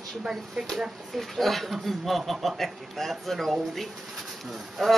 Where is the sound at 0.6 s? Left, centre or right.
Centre.